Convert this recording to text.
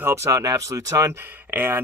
Helps out an absolute ton. And